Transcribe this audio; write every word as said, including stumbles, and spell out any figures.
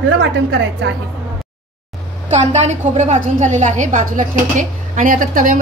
आपल्याला वाटण करायचं आहे. कांदा आणि खोबरं भाजून झालेलं आहे, बाजूला ठेवते. आणि आता तव्यामध्ये.